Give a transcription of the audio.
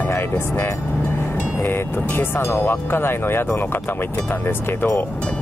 早いですね。今朝の稚内の宿の方も言ってたんですけど、